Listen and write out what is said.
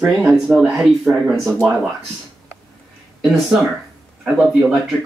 Spring, I'd smell the heady fragrance of lilacs. In the summer, I loved the electric